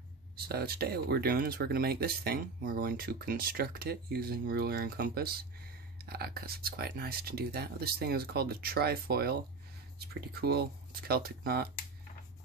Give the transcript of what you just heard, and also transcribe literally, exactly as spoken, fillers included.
So today what we're doing is we're going to make this thing. We're going to construct it using ruler and compass, because uh, it's quite nice to do that. This thing is called a trifoil. It's pretty cool. It's Celtic knot.